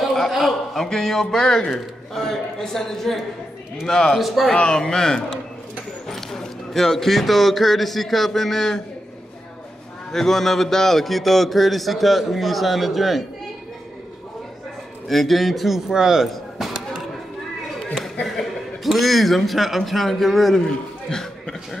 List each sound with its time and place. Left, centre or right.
0.3 s a sound: centre
0.8 s a man's voice: centre
4.2 s a man's voice: centre
4.6 s a man's voice: centre
10.1 s a man's voice: centre
15.0 s a man's voice: centre
16.3 s chop: centre
17.9 s a man's voice: centre
20.6 s a man's voice: centre